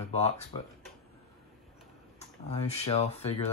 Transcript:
Box, but I shall figure